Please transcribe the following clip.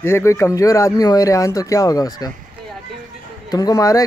जैसे कोई कमज़ोर आदमी होए रेहान तो क्या होगा उसका? तुमको मारा है?